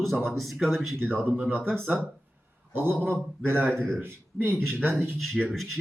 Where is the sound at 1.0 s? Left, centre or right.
Right.